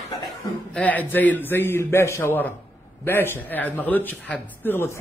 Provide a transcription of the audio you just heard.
قاعد زي الباشا ورا، باشا قاعد ما غلطش في حد، تغلط.